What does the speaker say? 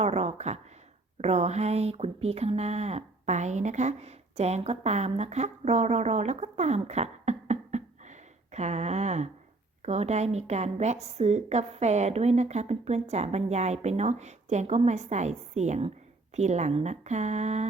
รอค่ะ รอให้คุณพี่ข้างหน้าไปนะคะ แจงก็ตามนะคะ รอรอรอแล้วก็ตามค่ะ ค่ะ ก็ได้มีการแวะซื้อกาแฟด้วยนะคะ เพื่อนๆจ๋าบรรยายไปเนาะแจงก็มาใส่เสียงทีหลังนะคะ